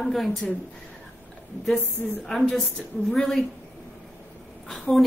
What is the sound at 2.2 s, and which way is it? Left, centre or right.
A woman's voice, centre.